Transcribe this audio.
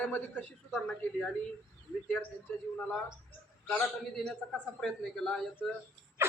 शाळेमध्ये कशी सुधारणा केली आणि विद्यार्थ्यांच्या जीवनाला कलाटणी देण्याचा कसा प्रयत्न केला याचं.